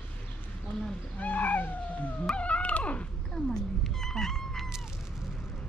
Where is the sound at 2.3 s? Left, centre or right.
Left.